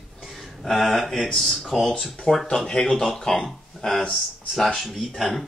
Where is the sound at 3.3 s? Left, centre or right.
Centre.